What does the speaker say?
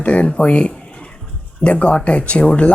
వెళ్ళిపోయి they got achieved.